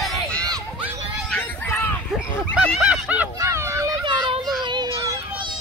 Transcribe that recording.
Look at all the way here.